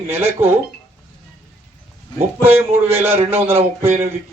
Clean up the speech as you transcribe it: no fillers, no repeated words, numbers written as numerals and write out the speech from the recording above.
నెలకు 33,238.